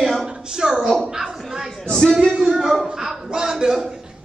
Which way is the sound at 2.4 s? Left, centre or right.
Centre.